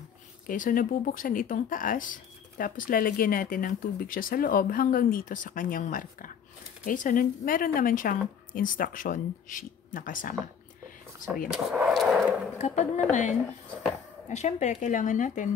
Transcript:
Okay, so nabubuksan itong taas, tapos lalagyan natin ng tubig siya sa loob hanggang dito sa kanyang marka. Okay, so meron naman siyang instruction sheet na kasama. So, yan po. Kapag naman, syempre, kailangan natin